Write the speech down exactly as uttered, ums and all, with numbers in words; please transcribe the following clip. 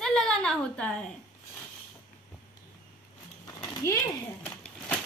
लगाना होता है। ये है।